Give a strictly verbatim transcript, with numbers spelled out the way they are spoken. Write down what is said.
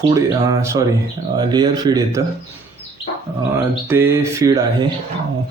Food, sorry, layer feed येतं, अ, ते feed आहे.